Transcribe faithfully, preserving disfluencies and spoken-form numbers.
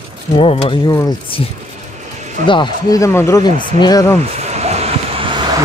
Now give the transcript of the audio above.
U ovoj ulici. Da, idemo drugim smjerom.